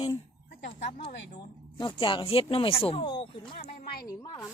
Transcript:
เขาเจ้าซับมาไว้โดน นอกจากเฮ็ดหน่อไม้ส้ม คันโตขึ้นมาใหม่ๆนี่มา